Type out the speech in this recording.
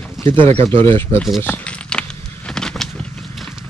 Κοίτα ρε κατ' ωραίες πέτρες.